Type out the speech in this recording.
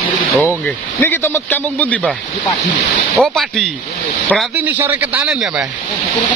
Oh nggih. Niki tumut kampung pundi, Mbah? Iki Padi. Oh, Padi. Berarti ini sore ketanen ya, Mbah?